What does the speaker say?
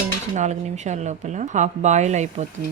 నుంచి 4 నిమిషాల లోపల హాఫ్ బాయిల్ అయిపోతుంది.